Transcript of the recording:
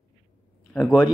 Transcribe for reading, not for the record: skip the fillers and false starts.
Agora.